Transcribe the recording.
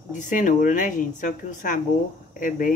De cenoura, né, gente? Só que o sabor é bem.